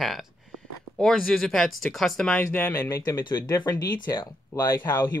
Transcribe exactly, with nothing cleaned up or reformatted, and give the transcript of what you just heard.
Has. Or Zhu Zhu Pets to customize them and make them into a different detail, like how he